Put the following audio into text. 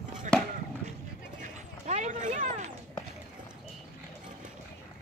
Dale, Fabián.